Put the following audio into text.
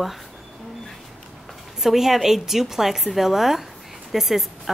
So we have a duplex villa. This is